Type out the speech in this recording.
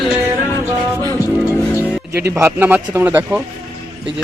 যেটি ভাত নামাচ্ছে তোমরা দেখো, এই যে।